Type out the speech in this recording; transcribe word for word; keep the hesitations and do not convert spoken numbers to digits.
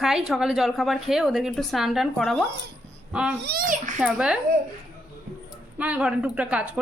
খাই, সকালে জলখাবার খেয়ে ওদেরকে একটু স্নান টান করাবো, তারপরে মানে ঘরে টুকটাক কাজ।